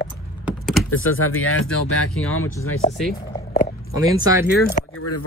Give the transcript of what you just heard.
This does have the Azdel backing on, which is nice to see. On the inside here, I'll get rid of